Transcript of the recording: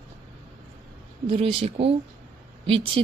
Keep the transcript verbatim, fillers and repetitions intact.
누르시고 위치.